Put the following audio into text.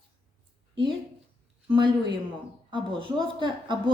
І малюємо або жовте, або